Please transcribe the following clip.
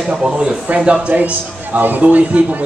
Up on all your friend updates with all your people.